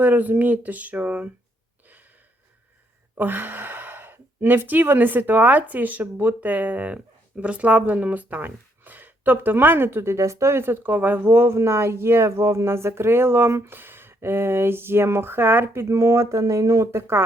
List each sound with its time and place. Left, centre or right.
0.0 s speech: right
3.2 s speech: right